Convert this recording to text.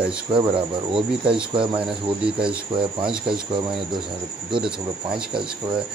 Square बराबर OB का square minus OD का स्क्वायर, 5 का स्क्वायर माइनस 2.5 का स्क्वायर।